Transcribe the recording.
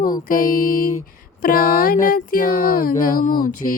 ప్రాణత్యాగము.